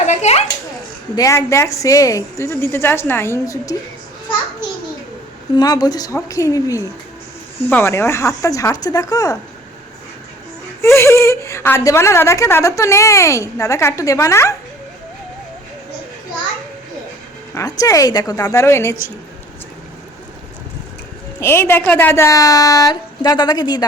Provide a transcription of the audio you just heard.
দাদাকে দেখ দেখ, সে তুই তো দিতে চাস না হিংসুটি। মা বলছে সব খেয়ে নিবি। বাবারে, আবার হাতটা ঝাড়ছে দেখো। আর দেবা না দাদাকে? দাদা তো নেই, দাদাকে একটু দেবা না? আচ্ছা, এই দেখো দাদারও এনেছি। এই দেখো দাদার, দাদাকে দিয়ে দাও।